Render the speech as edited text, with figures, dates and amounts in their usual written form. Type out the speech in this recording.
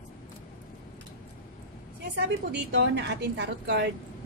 Sinasabi po dito na ating tarot card.